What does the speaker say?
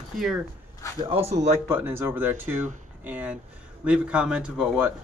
Here, also the like button is over there too, and leave a comment about what